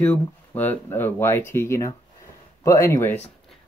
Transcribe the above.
YT, you know. But anyways,